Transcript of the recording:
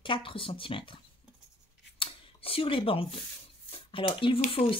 4 cm. Sur les bandes, alors il vous faut